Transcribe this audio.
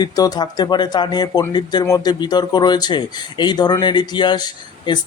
থাকতে পারে তা নিয়ে পণ্ডিতদের মধ্যে বিতর্ক রয়েছে। এই ধরনের ইতিহাস।